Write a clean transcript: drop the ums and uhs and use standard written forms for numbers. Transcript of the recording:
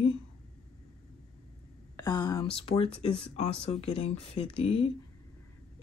Sports is also getting 50.